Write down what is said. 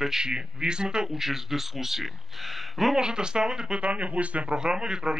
Глядачі візьмете участь в дискусії. Ви можете ставити питання гостям програми, відправляючи.